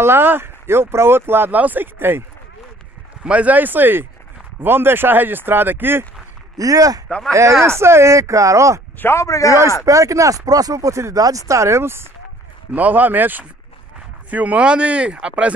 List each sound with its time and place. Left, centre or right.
0.0 s speech: right
3.3 s speech: right
6.5 s speech: right
7.1 s speech: centre
7.6 s speech: right
9.1 s a man's voice: left
9.8 s speech: right
12.7 s speech: right